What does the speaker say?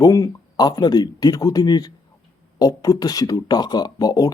এবং আপনাদের দীর্ঘদিনের অপ্রত্যাশিত টাকা বা অর্থ।